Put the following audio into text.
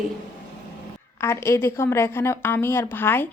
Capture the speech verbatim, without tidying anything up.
আর এই দেখো আমরা এখানে আমি আর ভাই।